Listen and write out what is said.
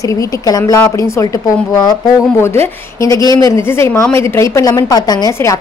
சரி வீட்டுக்கு கிளம்பலாம் அப்படின்னு சொல்லிட்டு போகும்போது இந்த கேம் இருந்துச்சு. சரி மாமா இது ட்ரை பண்ணலாமான்னு பார்த்தாங்க. சரி.